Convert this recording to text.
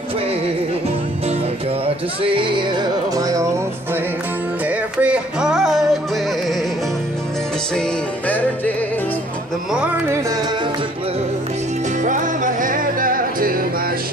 Way. I've got to see you, my old flame, carefree highway. You see better days, the morning after blues, from my head down to my